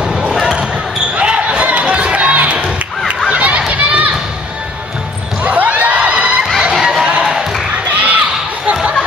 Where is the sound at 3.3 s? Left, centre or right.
Right.